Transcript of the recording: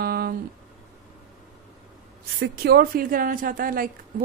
Secure feel कराना चाहता है, लाइक वो।